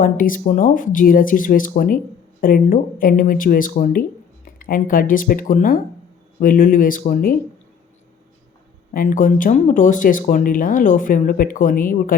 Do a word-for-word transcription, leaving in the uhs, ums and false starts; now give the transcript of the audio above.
One tea spoon of jeera seeds వేసుకొని రెండు ఎండుమిర్చి వేసుకోండి. అండ్ కట్ చేసి పెట్టుకున్న వెల్లుల్లి వేసుకోండి. అండ్ కొంచెం రోస్ట్ చేసుకోండి ఇలా లో ఫ్లేమ్లో పెట్టుకొని. ఇప్పుడు.